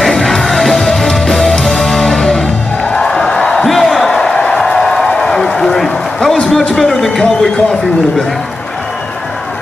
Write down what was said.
Yeah! That was great. That was much better than Cowboy Coffee would have been.